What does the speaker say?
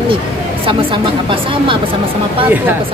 Nih, sama-sama apa sama-sama patuh, apa.